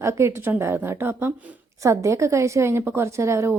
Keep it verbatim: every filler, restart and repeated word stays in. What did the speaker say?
ഒക്കെ ഇട്ടിട്ടുണ്ടായിരുന്നു കേട്ടോ. അപ്പം സദ്യയൊക്കെ കഴിച്ച് കഴിഞ്ഞപ്പോൾ കുറച്ച് നേരം അവർ.